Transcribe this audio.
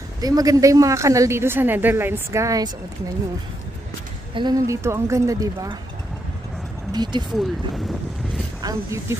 Ito yung maganda yung mga kanal dito sa Netherlands, guys. O, tingnan nyo. Lalo nandito, ang ganda, diba? Beautiful. Ang beautiful.